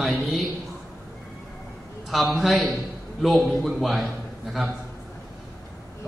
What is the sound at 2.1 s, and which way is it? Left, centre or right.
A man's voice, centre.